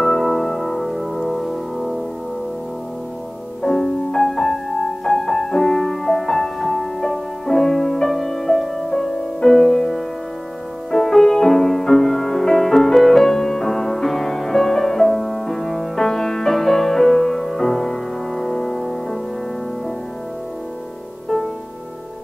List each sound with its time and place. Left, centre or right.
0.0 s music: centre
3.6 s music: centre